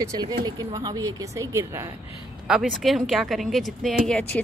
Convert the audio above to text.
चल गए, लेकिन वहाँ भी एक ऐसा ही गिर रहा है। अब इसके हम क्या करेंगे, जितने ये अच्छी।